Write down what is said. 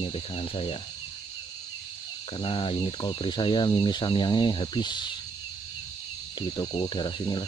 Ini pegangan saya karena unit kolbri saya mimi samyangnya habis di toko daerah sini lah.